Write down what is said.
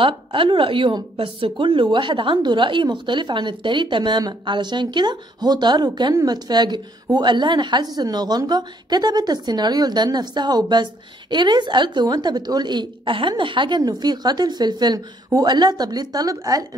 قالوا رأيهم، بس كل واحد عنده رأي مختلف عن التاني تماما. علشان كده هوتارو كان متفاجئ وقال لها أنا حاسس ان غونجا كتبت السيناريو ده لنفسها وبس. ايريس قالت له وانت بتقول إيه؟ اهم حاجة انه في قاتل في الفيلم. وقال لها طب ليه الطالب قال؟